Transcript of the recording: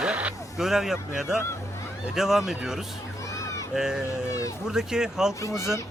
Görev yapmaya da devam ediyoruz. Buradaki halkımızın